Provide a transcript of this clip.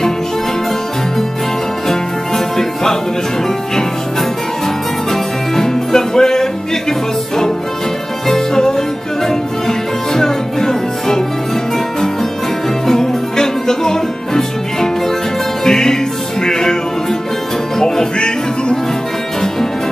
Tem fado nas conquistas da boêmia que passou. Sei quem fui, sei quem não sou, um cantador presumido. Disse-me ele ao ouvido.